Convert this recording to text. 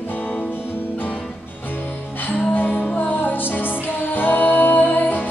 I watch the sky.